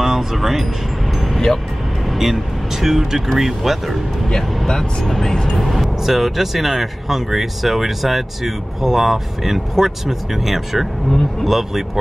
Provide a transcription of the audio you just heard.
Miles of range. Yep. In 2-degree weather. Yeah, that's amazing. So Jesse and I are hungry, so we decided to pull off in Portsmouth, New Hampshire. Lovely.